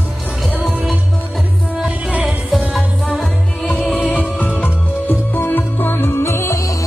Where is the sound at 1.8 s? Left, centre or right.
Centre.